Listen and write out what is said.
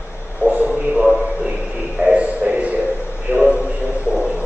Osobný vlak linky S50 železničnej spoločnosti.